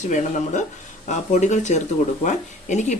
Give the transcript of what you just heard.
വേണം നമ്മൾ പൊടികൾ ചേർത്ത് കൊടുക്കുവാൻ. എനിക്ക്.